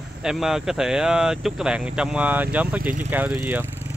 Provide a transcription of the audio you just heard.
Em có thể chúc các bạn trong nhóm phát triển chiều cao điều gì không?